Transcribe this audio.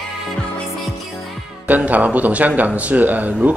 跟台湾不同，香港是如。